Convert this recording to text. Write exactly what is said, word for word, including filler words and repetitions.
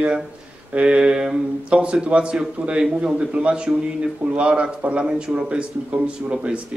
tą sytuację, o której mówią dyplomaci unijni w kuluarach, w Parlamencie Europejskim, w Komisji Europejskiej.